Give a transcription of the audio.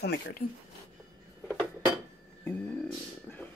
Homemaker. Ooh.